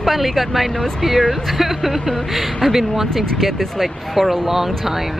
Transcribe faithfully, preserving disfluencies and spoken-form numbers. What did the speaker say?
Finally got my nose pierced. I've been wanting to get this like for a long time.